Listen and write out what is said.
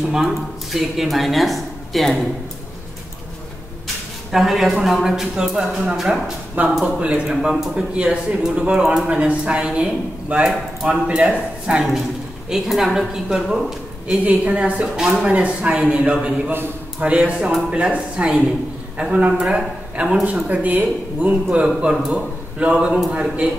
সমান sec A minus tan A। তাহলে এখন আমরা কি করব? এখন আমরা বামপক্ষ লিখলাম। বামপক্ষে কি আছে? Root over one minus sine A by one plus sine A। এইখানে আমরা কি করব? এই যে এখানে আছে one minus sine এ লবে এবং হরে আছে one plus sine এ। এখন আমরা এমন সংখ্যা দিয়ে গুণ করব লব এবং হরকে।